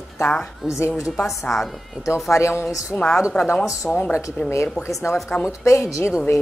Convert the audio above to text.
Evitar os erros do passado. Então eu faria um esfumado pra dar uma sombra aqui primeiro, porque senão vai ficar muito perdido o verde.